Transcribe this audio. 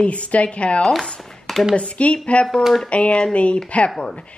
The Steakhouse, the mesquite peppered, and the peppered.